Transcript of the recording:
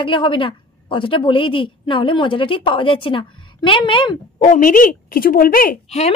থাকলে হবে না, কথাটা বলেই দিই, না হলে মজাটা ঠিক পাওয়া যাচ্ছে না। ম্যাম ম্যাম, ও মেরি, কিছু বলবে? হ্যাঁ।